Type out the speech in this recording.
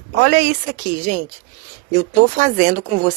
Olha isso aqui, gente. Eu tô fazendo com vocês.